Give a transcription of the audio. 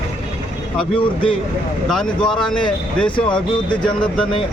అభివృద్ధి, దాని ద్వారానే దేశం అభివృద్ధి చెందొద్దని.